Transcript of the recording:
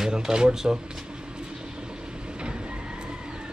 Meron pa boards, oh.